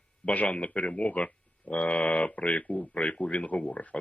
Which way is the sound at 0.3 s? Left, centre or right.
Left.